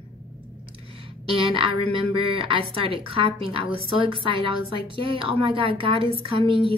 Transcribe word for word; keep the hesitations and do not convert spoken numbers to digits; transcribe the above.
And I remember I started clapping. I was so excited. I was like, yay, oh my God, God is coming. He's